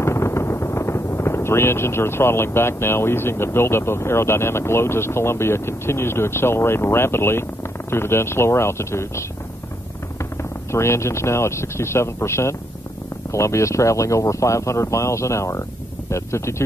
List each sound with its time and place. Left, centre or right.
0.0 s speech: left
10.7 s speech: left